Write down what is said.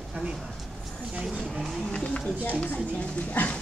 还没吧？在一起的那个比较看起来比较。